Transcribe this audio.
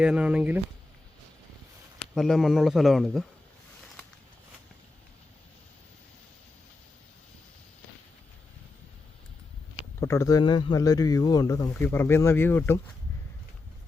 ചെയ്യാനാണെങ്കിലും നല്ല മണ്ണുള്ള സ്ഥലമാണിത്. തൊട്ടടുത്ത് തന്നെ നല്ലൊരു വ്യൂ ഉണ്ട്. നമുക്ക് ഈ പറമ്പിൽ നിന്ന് വ്യൂ കിട്ടും.